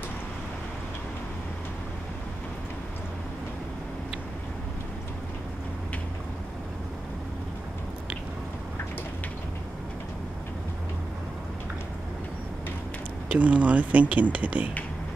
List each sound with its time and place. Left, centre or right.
13.3 s speech: right